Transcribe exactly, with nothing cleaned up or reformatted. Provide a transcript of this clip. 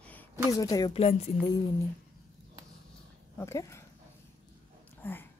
Please water your plants in the evening. Okay? Bye.